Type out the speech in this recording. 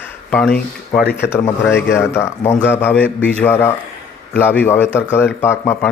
પાણી વાડી ખેતરમાં ભરાઈ ગયા હતા. મોંઘા ભાવે બીજવાળા લાવી વાવેતર કરેલ પાકમાં પાણી.